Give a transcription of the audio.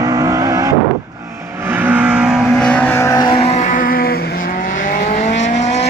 (no speech)